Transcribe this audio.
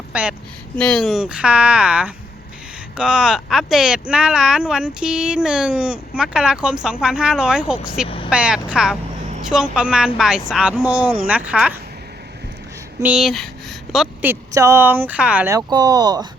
81 ค่ะ ก็อัปเดตหน้าร้านวันที่ 1 มกราคม 2568 ค่ะ ช่วงประมาณบ่าย 3 โมงนะคะ มี รถติดจองค่ะ แล้วก็